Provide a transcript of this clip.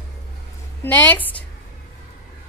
Next.